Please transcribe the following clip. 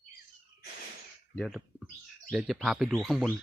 เดี๋ยวจะพาไปดูข้างบน